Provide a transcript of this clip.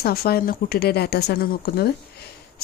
സഫ എന്ന കുട്ടിയുടെ ഡാറ്റാസാണ് നോക്കുന്നത്.